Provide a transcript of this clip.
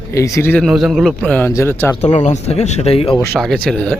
এই সিরিজের নৌযানগুলো যেটা চারতলা লঞ্চ থাকে সেটাই অবশ্য আগে ছেড়ে যায়।